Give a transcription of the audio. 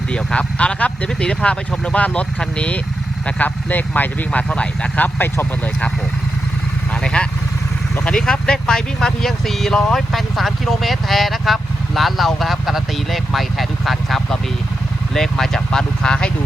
เดียวครับเอาละครับเดี๋ยวพี่ตีจะพาไปชมเลยว่ารถคันนี้นะครับเลขไมล์จะวิ่งมาเท่าไหร่นะครับ ไปชมกันเลยครับผม มาเลยฮะ รถคันนี้ครับเลขไมล์วิ่งมาเพียง 483 กิโลเมตรแท้นะครับร้านเราครับการันตีเลขไมล์แท้ทุกคันครับเรามีเลขไมล์จากบ้านลูกค้าให้ดู